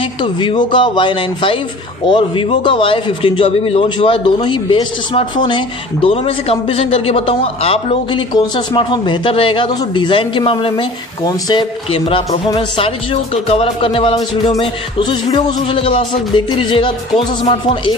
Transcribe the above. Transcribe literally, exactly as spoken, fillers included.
तो वीवो का Y nine five और वीवो का वाई फिफ्टीन जो अभी भी लॉन्च हुआ है, दोनों ही बेस्ट स्मार्टफोन है। दोनों में से कंपैरिजन करके बताऊंगा आप लोगों के लिए कौन सा स्मार्टफोन बेहतर रहेगा। दोस्तों डिज़ाइन के मामले में, concept, camera, performance, सारी चीज़ों को कवर अप करने वाला हूँ इस वीडियो में। दोस्तों इस वीडियो को शुरू से लेकर लास्ट तक देखते रहिएगा, कौन सा स्मार्टफोन एक।